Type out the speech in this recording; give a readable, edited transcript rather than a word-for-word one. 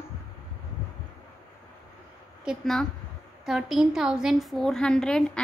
कितना? 13,400।